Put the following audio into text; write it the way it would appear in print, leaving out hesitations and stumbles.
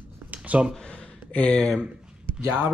So, ya.